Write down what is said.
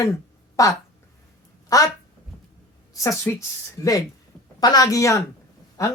Path at sa switch leg. Palagi yan. Ang